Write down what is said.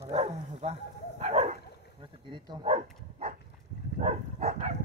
A ver cómo nos va con este tirito.